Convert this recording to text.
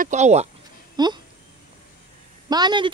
Takut awak? Huh? Mana dia?